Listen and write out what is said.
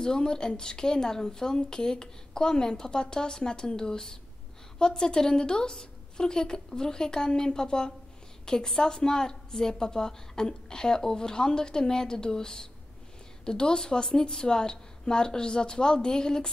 Zomer in Turkije naar een film keek, kwam mijn papa thuis met een doos. "Wat zit er in de doos?" vroeg ik aan mijn papa. "Kijk zelf maar," zei papa en hij overhandigde mij de doos. De doos was niet zwaar, maar er zat wel degelijk.